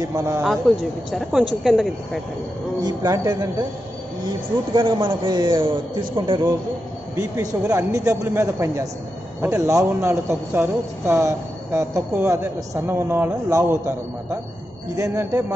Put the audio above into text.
మన ఆకులు చూపించారా? కొంచెం కిందకి పెట్టండి. ఈ ప్లాంట్ ఏంటంటే ఈ ఫ్రూట్ కనుక మనకి తీసుకుంటే రోజు బీపీ, షుగర్ అన్ని జబ్బుల మీద పనిచేస్తుంది. అంటే లావు ఉన్న వాళ్ళు తగ్గుతారు, తక్కువ అదే సన్న ఉన్న వాళ్ళు లావు అవుతారు అనమాట. ఇదేంటంటే.